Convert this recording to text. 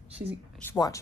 She's watch.